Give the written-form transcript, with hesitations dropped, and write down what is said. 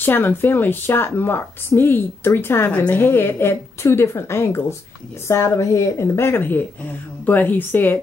Shannon Finley shot Mark Sneed 3 times in the head at 2 different angles, side of the head and the back of the head. But he said